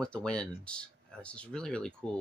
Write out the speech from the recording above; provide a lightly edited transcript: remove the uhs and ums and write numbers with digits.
With the Wind. This is really, really cool.